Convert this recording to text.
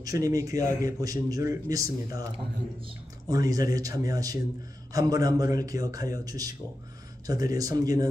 주님이 귀하게 보신 줄 믿습니다. 오늘 이 자리에 참여하신 한 분 한 분을 기억하여 주시고 저들이 섬기는